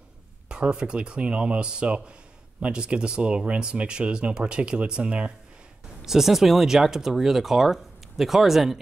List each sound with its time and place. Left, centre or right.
0.5 s speech: right
6.0 s speech: centre